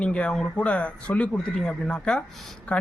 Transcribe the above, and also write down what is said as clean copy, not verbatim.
நீங்கள் அவங்களுக்கு கூட சொல்லி கொடுத்துட்டீங்க அப்படின்னாக்கா.